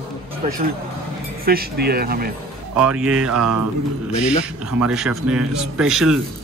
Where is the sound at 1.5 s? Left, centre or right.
Right.